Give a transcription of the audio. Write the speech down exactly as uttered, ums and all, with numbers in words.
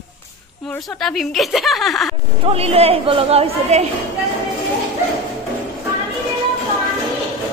মোৰ ছটা ভীমকেইটা ট্ৰলি লৈ আহিব লগা হৈছে দেই।